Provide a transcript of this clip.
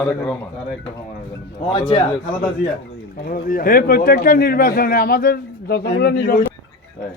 ও আচ্ছা, খালেদা জিয়া। এই প্রত্যেকটা নির্বাচনে আমাদের যতগুলো নির্বাচন।